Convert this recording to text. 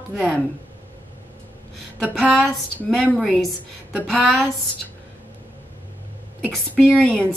Them. The past memories, the past experience.